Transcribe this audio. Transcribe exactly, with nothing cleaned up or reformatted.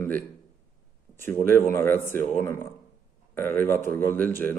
Quindi ci voleva una reazione, ma è arrivato il gol del Genoa.